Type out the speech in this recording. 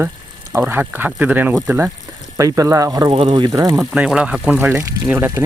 ಅವ್ರು ಹಾಕ್ತಿದ್ರೆ ಏನೋ ಗೊತ್ತಿಲ್ಲ. ಪೈಪೆಲ್ಲ ಹೊರಗೆ ಹೋಗೋದು ಹೋಗಿದ್ರೆ ಮತ್ತು ನಾ ಒಳಗೆ ಹಾಕ್ಕೊಂಡು ಹೊಳ್ಳಿ ನೀರು ಹೊಡ್ಯಾತೀನಿ.